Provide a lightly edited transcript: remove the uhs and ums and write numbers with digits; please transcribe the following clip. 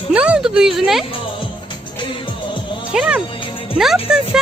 Ne oldu bu yüzüne? Kerem, ne yaptın sen?